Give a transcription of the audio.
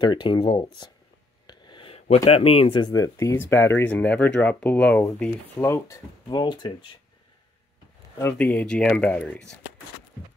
13 volts. What that means is that these batteries never drop below the float voltage of the AGM batteries.